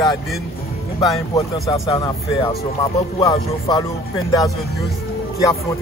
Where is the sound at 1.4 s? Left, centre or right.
Centre.